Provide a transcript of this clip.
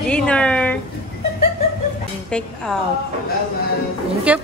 Dinner. Take out. Thank you.